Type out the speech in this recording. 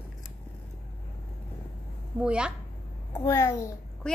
뭐야? 고양이.